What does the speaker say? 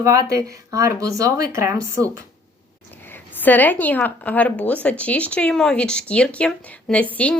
Гарбузовий крем-суп. Середній гарбуз очищуємо від шкірки, насіння.